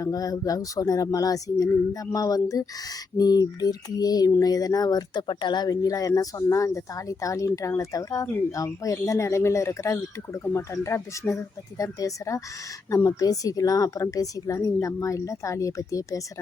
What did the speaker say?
House owner அம்மாலாம் அசிங்கன்னு. இந்த அம்மா வந்து நீ இப்படி இருக்கிறியே, உன்னை எதனா வருத்தப்பட்டாளா வெண்ணிலா என்ன சொன்னால், இந்த தாலி தாலின்றாங்களே தவிர அவள் எந்த நிலமையில இருக்கிறா, விட்டு கொடுக்க மாட்டேன்றா, பிஸ்னஸை பற்றி தான் பேசுகிறா, நம்ம பேசிக்கலாம் அப்புறம் பேசிக்கலான்னு இந்த அம்மா இல்லை தாலியை பற்றியே பேசுகிறாங்க.